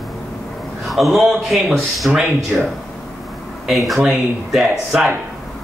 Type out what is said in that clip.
Along came a stranger and claimed that site.